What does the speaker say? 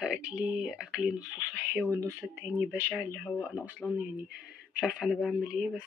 اكلي نصه صحي والنص التاني بشع، اللي هو أنا أصلا يعني مش عارفه أنا بعمل إيه بس.